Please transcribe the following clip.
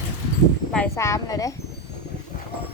บ่าย 3 แล้วเด้